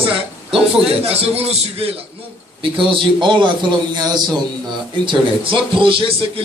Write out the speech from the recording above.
Ça, Don't forget, parce que vous nous suivez là. Nous, because you all are following us on internet. Notre projet, c'est que